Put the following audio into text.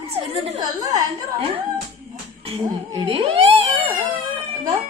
നല്ല ആങ്കറാണ്. എടീ. എന്താ?